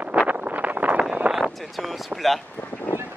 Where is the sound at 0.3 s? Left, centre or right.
Right.